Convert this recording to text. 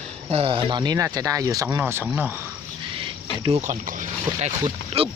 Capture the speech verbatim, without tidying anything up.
เออหน่อนี้น่าจะได้อยู่สองหน่อสองหน่อ เดี๋ยวดูก่อนขุดได้ขุดอึ๊บ